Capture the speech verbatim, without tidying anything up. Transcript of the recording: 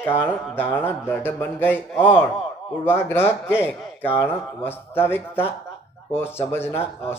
कारण धारणा दृढ़ बन गई और पूर्वाग्रह के कारण वास्तविकता को समझना।